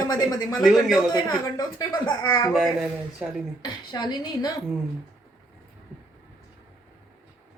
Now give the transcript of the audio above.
मध्ये मध्ये मला लिहून घ्या मग. गंडवतोय हा, गंडवतोय मला. हा, नाही नाही नाही, शालिनी. शालिनी ना. हम्म.